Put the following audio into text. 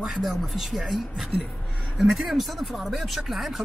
واحدة وما فيش فيها اي اختلاف. ال material المستخدم في العربية بشكل عام.